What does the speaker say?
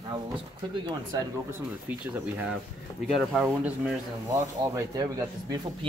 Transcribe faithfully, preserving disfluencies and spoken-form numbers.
Now let's quickly go inside and go over some of the features that we have. We got our power windows, mirrors, and locks all right there. We got this beautiful